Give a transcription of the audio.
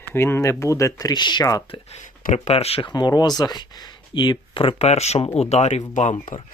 Він не буде тріщати при перших морозах і при першому ударі в бампер.